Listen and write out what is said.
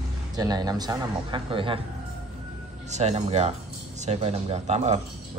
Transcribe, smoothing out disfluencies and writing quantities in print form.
Trên này 5651H quý vị ha. C5G, CV5G 8 ôm.